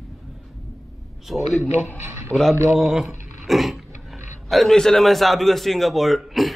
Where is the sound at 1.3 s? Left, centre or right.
Centre.